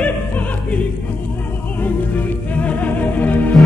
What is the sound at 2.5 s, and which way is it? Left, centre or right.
Music, left.